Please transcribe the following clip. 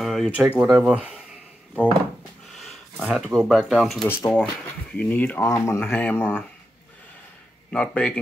You take whatever. Oh, I had to go back down to the store. You need Arm & Hammer. Not baking.